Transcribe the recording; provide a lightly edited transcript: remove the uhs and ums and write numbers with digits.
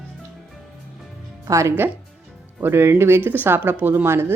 பாருங்கள், ஒரு 2 பேர்த்துக்கு சாப்பிட போதுமானது.